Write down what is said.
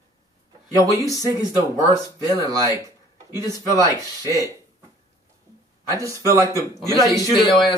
Yo, when you sick is the worst feeling. Like, you just feel like shit. I just feel like the, you know, you shoot your ass.